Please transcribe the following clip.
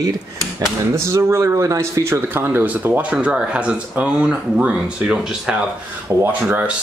And then this is a really, really nice feature of the condo is that the washer and dryer has its own room. So you don't just have a washer and dryer.